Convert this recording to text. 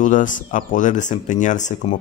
Ayudas a poder desempeñarse como